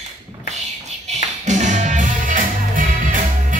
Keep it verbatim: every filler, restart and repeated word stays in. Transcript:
Candyman.